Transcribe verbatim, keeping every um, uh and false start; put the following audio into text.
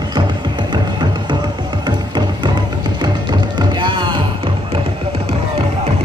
Ya.